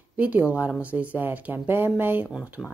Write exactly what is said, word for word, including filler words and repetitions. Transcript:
Videolarımızı izləyərkən bəyənməyi unutmayın.